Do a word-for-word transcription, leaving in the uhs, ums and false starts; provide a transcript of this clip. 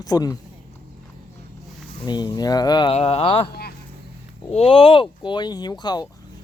ฝุ่น นี่เนี่ยเออเอออ่ะ โอ้โกยหิวเข่าว